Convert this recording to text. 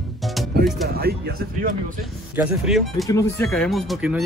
Ahí está. Ay, ya hace frío, amigos, ¿eh? Ya hace frío. De hecho, no sé si acabemos porque no.